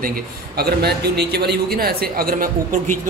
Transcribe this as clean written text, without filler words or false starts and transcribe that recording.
देंगे। अगर मैं जो नीचे वाली होगी ना ऐसे, अगर मैं ऊपर खींच दूँ।